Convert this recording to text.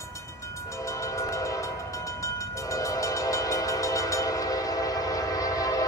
(no speech)